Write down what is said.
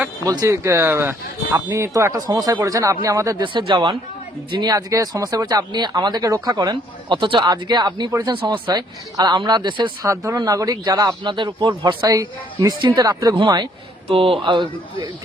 বলছি, আপনি তো একটা সমস্যায় পড়েছেন, আপনি আমাদের দেশের জওয়ান, যিনি আজকে সমস্যায় পড়েছে, আপনি আমাদেরকে রক্ষা করেন, অথচ আজকে আপনি পড়েছেন সমস্যায়, আর আমরা দেশের সাধারণ নাগরিক যারা আপনাদের উপর ভরসায় নিশ্চিন্তে রাত্রে ঘুমায়, তো।